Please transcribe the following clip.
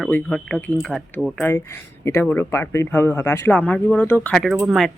ওই ঘরটা কিং খাট, তো ওটাই এটা বড় পারফেক্টভাবে হবে। আসলে আমার কি বলতো, খাটের ওপর ম্যাট।